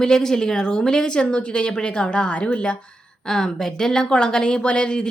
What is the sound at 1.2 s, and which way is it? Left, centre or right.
A woman's voice, left.